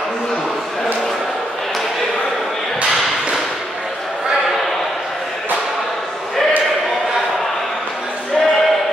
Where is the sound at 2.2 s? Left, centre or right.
Centre.